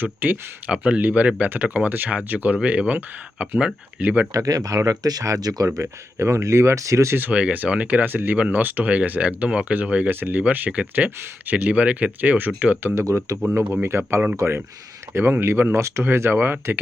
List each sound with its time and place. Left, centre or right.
0.0 s speech: right
0.7 s speech: right
4.4 s speech: right
7.3 s speech: right
8.0 s speech: right
10.1 s speech: right
12.9 s speech: right
13.8 s speech: right
14.3 s speech: right
15.1 s speech: right
15.7 s speech: right
16.0 s speech: right